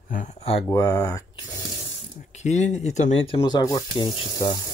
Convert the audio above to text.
Água aqui e também temos água quente, tá?